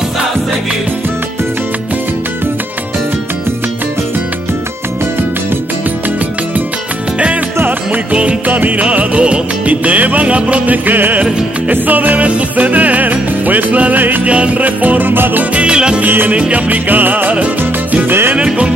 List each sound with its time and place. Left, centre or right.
8.1 s music: right
8.5 s music: right
8.9 s music: right
10.9 s music: right
12.3 s music: right
14.6 s music: right
15.5 s music: right
16.0 s music: right
18.0 s salsa music: right
18.3 s music: right